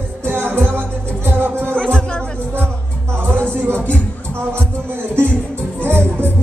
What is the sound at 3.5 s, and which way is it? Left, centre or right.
Music, right.